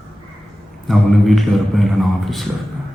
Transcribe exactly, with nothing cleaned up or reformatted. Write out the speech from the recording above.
நான் ஒன்று வீட்டில் இருப்பேன், இல்லை நான் ஆஃபீஸில் இருப்பேன்.